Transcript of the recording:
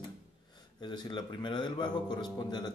Es decir, la primera del bajo corresponde a la